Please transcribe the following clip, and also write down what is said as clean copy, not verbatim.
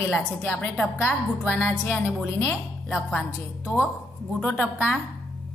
આપેલા છે, તે આપણે ટપકા ગૂંટવાના છે અને બોલીને લખવાનું છે. તો ગૂંટો ટપકા.